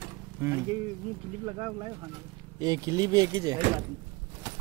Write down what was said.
ये क्लिप लगा लायो। हाँ। ये क्लिप एक ही है।